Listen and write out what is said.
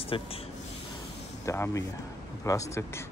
بلاستيك، دعامية بلاستيك.